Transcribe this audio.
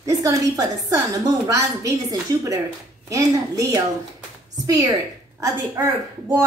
This is going to be for the sun, the moon, rising, Venus, and Jupiter in Leo. Spirit of the earth, water.